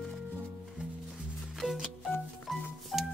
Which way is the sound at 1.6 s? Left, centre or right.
Right.